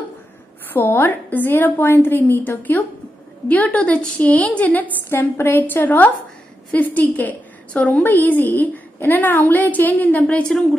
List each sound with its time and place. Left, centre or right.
0.7 s a woman's voice: left